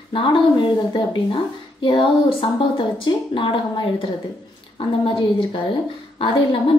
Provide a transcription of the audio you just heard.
நாடகம் எழுதுறது அப்படின்னா ஏதாவது ஒரு சம்பவத்தை வச்சு நாடகமாக எழுதுறது, அந்த மாதிரி எழுதியிருக்காரு. அது இல்லாமல்.